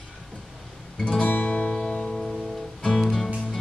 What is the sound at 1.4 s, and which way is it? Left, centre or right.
Music, left.